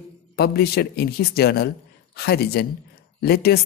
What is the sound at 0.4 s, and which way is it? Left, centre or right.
Speech, left.